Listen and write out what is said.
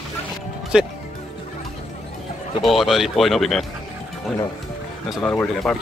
Sit. Good boy, buddy. Boy, no big man. Boy, no. That's a lot of work. They got barbecue.